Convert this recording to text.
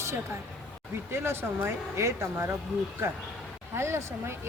ભવિષ્યકાળ. વીતેલો સમય એ તમારો ભૂતકાળ. હાલનો સમય.